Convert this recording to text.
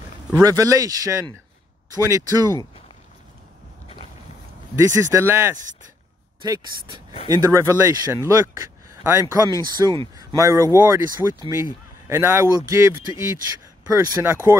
Revelation 22. This is the last text in the Revelation. Look, I am coming soon. My reward is with me, and I will give to each person according.